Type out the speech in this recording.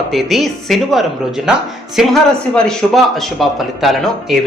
తేదీ శనివారం రోజున సింహరాశి వారి శుభ అశుభ ఫలితాలను ఏ